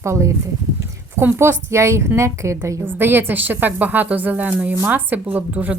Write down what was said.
Палити. В компост я їх не кидаю. Здається, ще так багато зеленої маси було б дуже.